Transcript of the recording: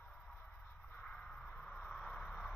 (no speech)